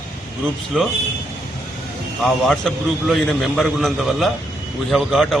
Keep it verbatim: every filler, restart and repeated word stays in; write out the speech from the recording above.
గ్రూప్స్లో ఆ వాట్సాప్ గ్రూప్లో ఈయన మెంబర్ ఉన్నందువల్ల we have got.